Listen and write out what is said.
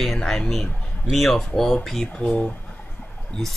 I mean, me of all people, you.